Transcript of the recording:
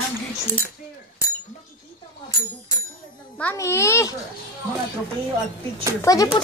Mami! Mga tropeyo at picture Pwede po.